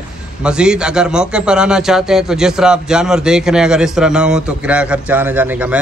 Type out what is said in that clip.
मज़ीद अगर मौके पर आना चाहते हैं तो जिस तरह आप जानवर देख रहे हैं, अगर इस तरह ना हो तो किराया खर्चा आने जाने का मैं।